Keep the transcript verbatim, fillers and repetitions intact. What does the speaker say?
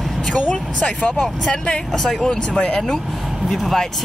Skole, så i Faaborg, tandlæge, og så i Odense, hvor jeg er nu. Vi er på vej til.